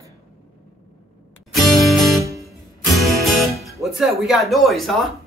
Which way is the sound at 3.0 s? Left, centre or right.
Centre.